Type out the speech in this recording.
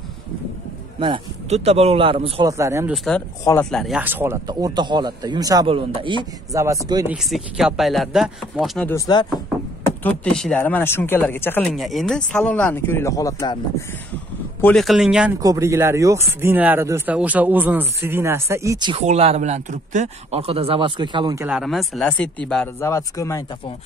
Mana to'rtta balonlarimiz holatlari ham, do'stlar, holatlari yaxshi holatda, o'rta holatda, yumshoq balonda и заводской Nexia kalpaklarda mashina, do'stlar, to'rtta eshiklari mana shumkalargacha qilingan. Endi salonlarni ko'ringlar holatlarini. Poli qilingan, ko'priklari yo'q, сиденья lari, do'stlar, o'sha o'zini сиденья si и чехол lari bilan turibdi. Orqada заводской kolonkalarimiz, Lacetti bari, заводской magnitofon.